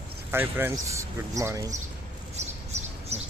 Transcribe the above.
Hi friends, good morning.